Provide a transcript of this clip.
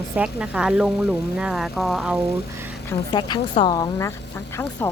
แซกนะคะ ลงหลุมนะคะ ก็เอาถังแซกทั้งสองนะ ทั้งสอง